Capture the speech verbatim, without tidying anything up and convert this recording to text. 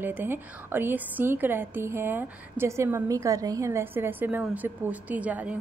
लेते हैं। और ये सीख रहती है, जैसे मम्मी कर रही हैं वैसे वैसे मैं उनसे पूछती जा रही हूँ।